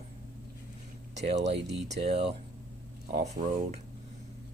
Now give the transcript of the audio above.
Tail light detail, off-road.